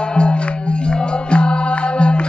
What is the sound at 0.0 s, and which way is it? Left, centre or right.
Music, left.